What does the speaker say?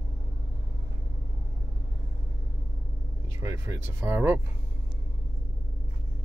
Just wait for it to fire up.